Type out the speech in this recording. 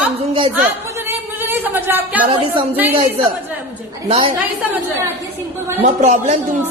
समजून घ्यायचं. आप मुझे नहीं समझ रहा आप क्या बोल रहे हो? मराठी समजून घ्यायचं. नहीं, नहीं समझ रहा है मुझे. नाही. नहीं समझ रहा है. मग प्रॉब्लेम तुमचा.